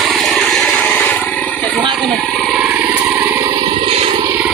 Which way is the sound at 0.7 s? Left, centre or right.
Left.